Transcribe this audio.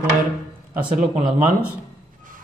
Poder hacerlo con las manos.